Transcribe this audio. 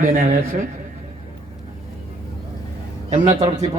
બેન આવ્યા છે, એમના તરફથી.